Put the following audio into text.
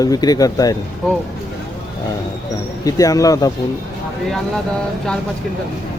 विक्री करताय? हो. हा, का? किती आणला होता फुल? आपले आणला आता 4-5 क्विंटल.